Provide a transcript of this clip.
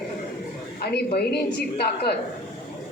आणि बहिणींची ताकद.